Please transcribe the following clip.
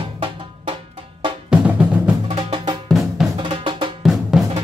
(no speech)